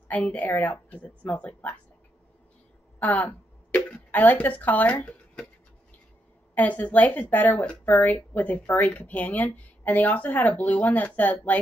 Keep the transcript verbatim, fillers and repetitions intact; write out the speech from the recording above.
I need to air it out because it smells like plastic. Um, I like this color. And it says, life is better with furry, with a furry companion. And they also had a blue one that said, life